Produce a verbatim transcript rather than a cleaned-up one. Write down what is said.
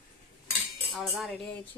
அவ்வளோதான், ரெடி ஆயிடுச்சு.